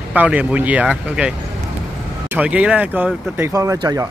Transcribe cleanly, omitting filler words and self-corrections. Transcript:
包你滿意啊！OK。財記咧個地方咧就由。